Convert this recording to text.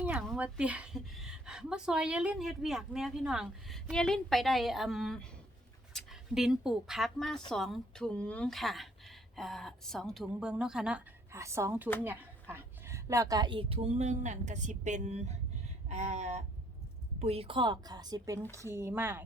หยังวะติ มาซอยยายลินเฮ็ดเวียกเนี่ยพี่น้องยายลินไปได้ ดินปลูกผักมาสองถุงค่ะ สองถุงเบิ่งเนาะค่ะเนาะค่ะสองถุงเนี่ยค่ะ แล้วก็อีกถุงหนึงนั่นก็สิเป็น ปุ๋ยคอกค่ะสิเป็นขี้ม้า